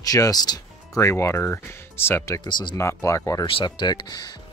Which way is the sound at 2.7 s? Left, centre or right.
Left.